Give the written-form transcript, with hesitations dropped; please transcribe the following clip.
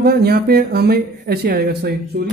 यहाँ पे हमें ऐसे आएगा, सही सॉरी।